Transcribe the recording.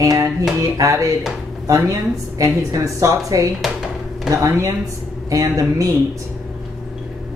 And he added onions, and he's going to saute the onions and the meat.